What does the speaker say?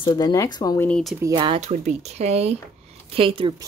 So the next one we need to be at would be K, K through